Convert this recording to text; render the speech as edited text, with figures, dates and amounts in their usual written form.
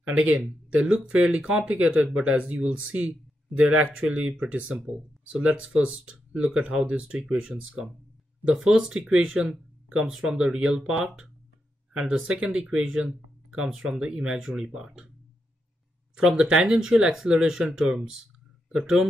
And again, they look fairly complicated, but as you will see, they're actually pretty simple. So let's first look at how these two equations come. The first equation comes from the real part, and the second equation comes from the imaginary part. From the tangential acceleration terms, the term